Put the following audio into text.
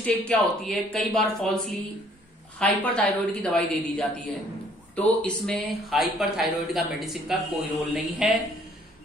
Mistake क्या होती है, कई बार फॉल्सली हाइपरथायरॉइड की दवाई दे दी जाती है, तो इसमें हाइपरथायरॉइड का मेडिसिन का कोई रोल नहीं है।